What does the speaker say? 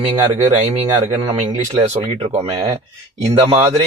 இருக்கு, ரைமிங்கா இருக்குன்னு நம்ம இங்கிலீஷ்ல சொல்லிட்டு இருக்கோமே, இந்த மாதிரி.